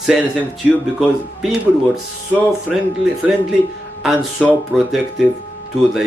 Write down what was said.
say anything to you, because people were so friendly and so protective to the